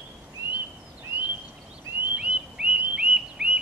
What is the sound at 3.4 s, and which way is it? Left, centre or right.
Chirp, centre.